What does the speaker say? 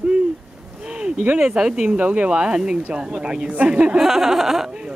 如果你手掂到嘅話，肯定撞。咁啊大件事。